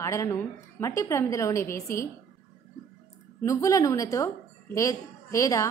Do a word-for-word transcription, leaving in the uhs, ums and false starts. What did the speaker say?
కాడలను మట్టి ప్రమిదలోనే వేసి నువ్వుల నూనెతో లే లేదా.